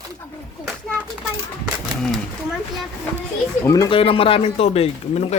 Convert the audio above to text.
Uminom kayo ng maraming tubig. Uminom kayo.